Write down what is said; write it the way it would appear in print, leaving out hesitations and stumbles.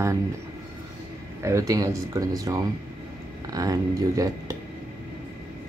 And everything else is good in this ROM, and you get.